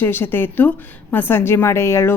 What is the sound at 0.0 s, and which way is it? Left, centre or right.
A woman's voice, left.